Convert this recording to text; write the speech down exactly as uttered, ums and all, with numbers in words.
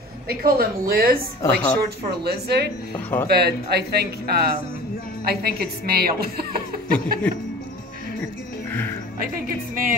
They call him Liz, like Uh-huh. short for lizard, Uh-huh. but I think um, I think it's male. I think it's male.